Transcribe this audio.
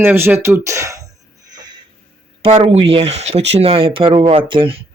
Мене вже тут парує, починає парувати.